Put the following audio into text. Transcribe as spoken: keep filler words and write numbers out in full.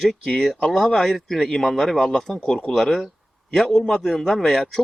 Ki Allah'a ve ahiret gününe imanları ve Allah'tan korkuları ya olmadığından veya çok